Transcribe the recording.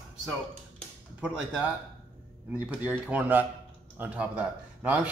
So you put it like that, and then you put the acorn nut on top of that. Now I'm